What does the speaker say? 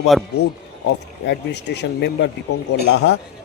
Board of administration member Dipankar Laha.